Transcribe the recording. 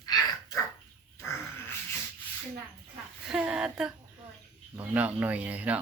เบิ่งน้องหนุ่ยพี่น้อง